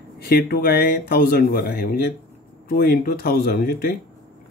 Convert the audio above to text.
हे to काय आहे? थाउजंडवर आहे, म्हणजे 2 इंटू 1000 म्हणजे ते.